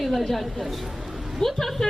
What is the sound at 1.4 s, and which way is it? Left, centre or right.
Speech, left.